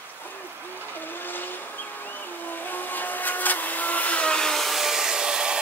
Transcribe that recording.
(no speech)